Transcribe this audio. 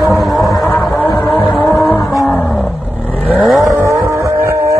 (no speech)